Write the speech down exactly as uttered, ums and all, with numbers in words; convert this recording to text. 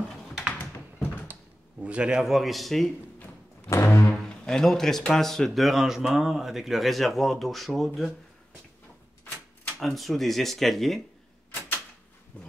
Vous allez avoir ici un autre espace de rangement avec le réservoir d'eau chaude en dessous des escaliers.